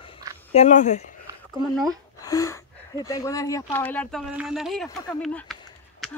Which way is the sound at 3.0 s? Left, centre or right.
Centre.